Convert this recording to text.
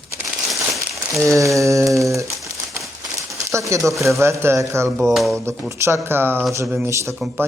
Takie do krewetek albo do kurczaka, żeby mieć taką.